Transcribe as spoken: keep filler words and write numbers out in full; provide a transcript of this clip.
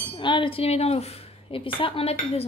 Allez, tu les mets dans l'eau. Et puis ça, on n'a plus besoin.